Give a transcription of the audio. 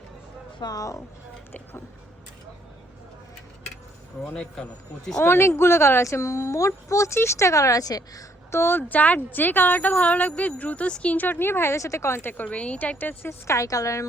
Wow, দেখুন। অনেক colour, 25। অনেকগুলো কালার আছে, মোট 25টা কালার আছে। তো যার যে কালারটা ভালো লাগবে দ্রুত স্ক্রিনশট নিয়ে ভাইদের সাথে কন্ট্যাক্ট করবে। এইটা একটা আছে স্কাই কালারের।